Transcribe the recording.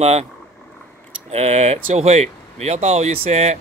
呢，就会你要到一些。